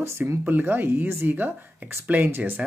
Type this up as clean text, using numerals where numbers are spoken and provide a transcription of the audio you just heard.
సింపుల్గా ఈజీగా ఎక్స్ప్లెయిన్ చేశాను.